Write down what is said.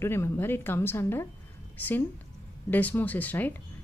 To remember, it comes under syndesmosis, right?